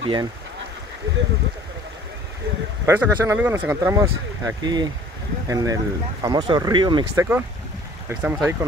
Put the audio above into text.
Bien. Para esta ocasión, amigos, nos encontramos aquí en el famoso río Mixteco. Estamos ahí con